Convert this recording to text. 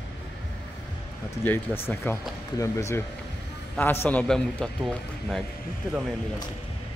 Hát ugye itt lesznek a különböző ászana bemutatók, meg mit tudom én, mi lesz itt.